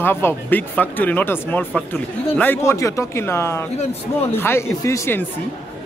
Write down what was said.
Have a big factory, not a small factory. Like Even small. What you're talking, Even small is high efficiency.